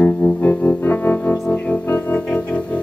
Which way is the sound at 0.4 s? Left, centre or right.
Left.